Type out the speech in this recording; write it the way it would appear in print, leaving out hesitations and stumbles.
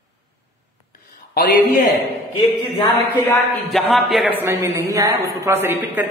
और ये भी है कि एक चीज ध्यान रखिएगा कि जहां पे अगर समझ में नहीं आया उसको थोड़ा सा रिपीट।